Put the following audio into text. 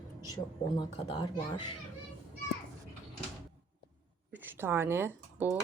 Şu 10'a kadar var. 3 tane bu.